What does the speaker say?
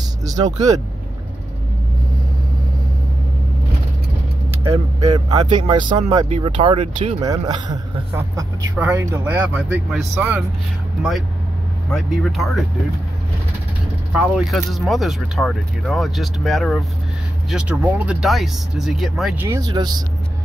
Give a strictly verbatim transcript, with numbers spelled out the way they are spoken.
Is no good. And, and I think my son might be retarded too, man. I'm not trying to laugh. I think my son might might be retarded, dude. Probably because his mother's retarded, you know. It's just a matter of just a roll of the dice. Does he get my genes or does...